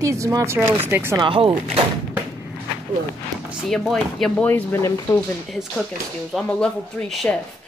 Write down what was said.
These mozzarella sticks, and I hope. Look, see, your boy's been improving his cooking skills. I'm a level 3 chef.